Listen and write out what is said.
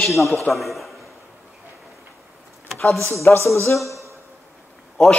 Ishidan to'xtamaydi. Hadis darsimizni.